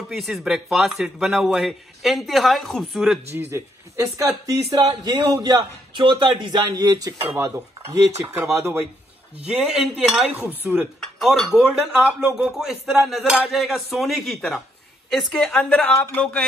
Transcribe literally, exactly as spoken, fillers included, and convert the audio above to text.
Pieces breakfast set बना हुआ है, इंतहाई खूबसूरत चीज है। इसका तीसरा ये हो गया, चौथा डिजाइन ये चेक करवा दो, ये चेक करवा दो भाई, ये इंतहाई खूबसूरत और गोल्डन आप लोगों को इस तरह नजर आ जाएगा सोने की तरह। इसके अंदर आप लोग का।